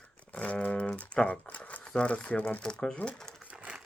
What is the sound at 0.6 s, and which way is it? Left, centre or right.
Speech, left.